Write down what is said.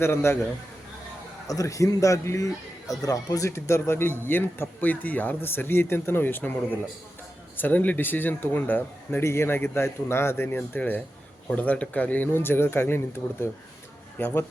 ಅಂದಾಗ ಅದ್ರ ಹಿಂದಾಗಲಿ ಅದ್ರ ಅಪೋಸಿಟ್ ಇದ್ದವ್ರದ್ದಾಗಲಿ ಏನು ತಪ್ಪೈತಿ, ಯಾರ್ದು ಸರಿ ಐತಿ ಅಂತ ನಾವು ಯೋಚನೆ ಮಾಡೋದಿಲ್ಲ. ಸಡನ್ಲಿ ಡಿಸಿಷನ್ ತೊಗೊಂಡು ನಡಿ, ಏನಾಗಿದ್ದಾಯಿತು, ನಾ ಅದೇನಿ ಅಂತೇಳಿ ಹೊಡೆದಾಟಕ್ಕಾಗಲಿ ಏನೋ ಒಂದು ಜಗಳಕ್ಕಾಗಲಿ ನಿಂತು ಬಿಡ್ತೇವೆ. ಯಾವತ್ತು.